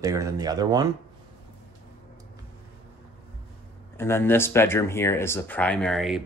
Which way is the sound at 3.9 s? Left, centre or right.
Centre.